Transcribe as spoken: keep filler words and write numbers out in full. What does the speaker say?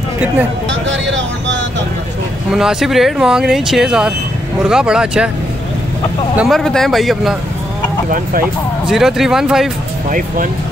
कितने मुनासिब रेट मांग रहे हैं, छः हज़ार। मुर्गा बड़ा अच्छा है। नंबर बताएं भाई अपना। One five zero three one five five one।